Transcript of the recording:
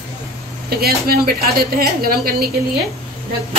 तो गैस में हम बैठा देते हैं गरम करने के लिए। ढक।